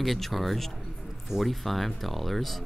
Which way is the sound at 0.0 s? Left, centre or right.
Centre.